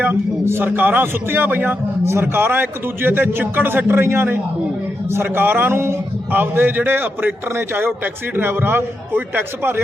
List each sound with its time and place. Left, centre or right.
0.0 s a man's voice: right